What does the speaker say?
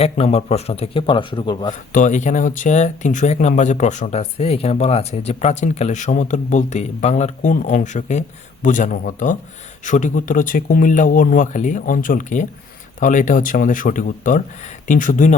নম্বর প্রশ্ন থেকে পড়া শুরু করবো। তো এখানে হচ্ছে 301 নম্বর যে প্রশ্নটা আছে, এখানে বলা আছে যে প্রাচীনকালে সমতট বলতে বাংলার কোন অংশকে বোঝানো হতো? সঠিক উত্তর হচ্ছে কুমিল্লা ও নোয়াখালী অঞ্চলকে। তাহলে এটা হচ্ছে আমাদের সঠিক উত্তর। 302।